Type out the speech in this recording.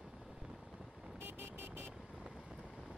(no speech)